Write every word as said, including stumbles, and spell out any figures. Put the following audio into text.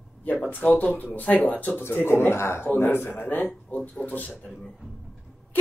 やっぱ使おうと思っても最後はちょっと手でね、こうなるからね、落としちゃったりね。